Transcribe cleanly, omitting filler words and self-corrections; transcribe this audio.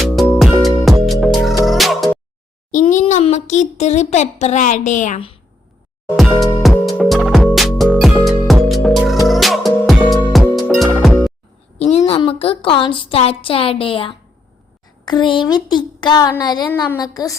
ഇനി നമുക്ക് ഇത്തിരി പെപ്പർ ആഡ് ചെയ്യാം. ഇനി നമുക്ക് കോൺസ്റ്റാർച്ച് ആഡ് ചെയ്യാം. ഗ്രേവി തിക്കാവണവരെ നമുക്ക്.